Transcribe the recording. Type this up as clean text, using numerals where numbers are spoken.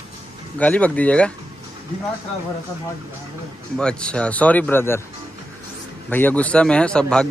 गाली बक दीजिएगा। दिमाग खराब हो रहा है, सब भाग गया। अच्छा सॉरी ब्रदर, भैया गुस्सा में है, सब भाग।